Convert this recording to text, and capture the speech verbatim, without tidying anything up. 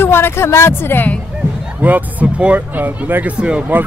You want to come out today? Well, to support uh, the legacy of Martin.